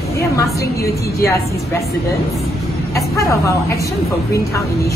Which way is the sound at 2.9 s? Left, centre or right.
Centre.